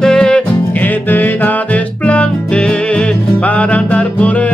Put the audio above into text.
Que te da desplante para andar por